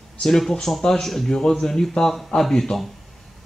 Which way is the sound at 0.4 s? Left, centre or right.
Centre.